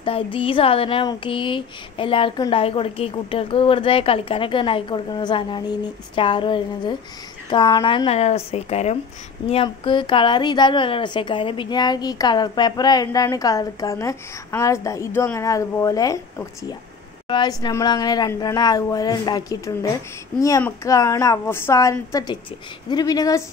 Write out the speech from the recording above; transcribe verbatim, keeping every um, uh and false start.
ഇത് ഈ സാധനം നമുക്ക് ഈ എല്ലാവർക്കും ഉണ്ടാക്കി കൊടുക്കുക, ഈ കുട്ടികൾക്ക് വെറുതെ കളിക്കാനൊക്കെ ഉണ്ടാക്കി കൊടുക്കുന്ന സാധനമാണ് ഇനി സ്റ്റാർ വരുന്നത്. കാണാൻ നല്ല രസക്കാരം. ഇനി നമുക്ക് കളർ ചെയ്താലും നല്ല രസക്കാരം. പിന്നെ ഞാൻ ഈ കളർ പേപ്പർ ആയതുകൊണ്ടാണ് കളർ എടുക്കാന്ന്. അങ്ങനെ ഇതും അങ്ങനെ അതുപോലെ ചെയ്യാം. നമ്മളങ്ങനെ രണ്ടെണ്ണം അതുപോലെ ഉണ്ടാക്കിയിട്ടുണ്ട്. ഇനി നമുക്കാണ് അവസാനത്തെ ടച്ച്. ഇതിന് പിന്നെ.